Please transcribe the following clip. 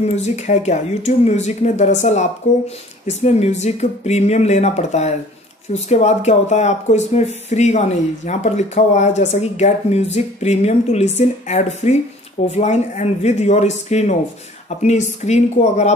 Music है क्या? YouTube music में दरअसल आपको इसमें म्यूजिक प्रीमियम लेना पड़ता है। फिर उसके बाद क्या होता है, आपको इसमें फ्री गाने, यहाँ पर लिखा हुआ है जैसा कि get music premium to listen ad free offline and with your screen off। अपनी स्क्रीन को अगर आप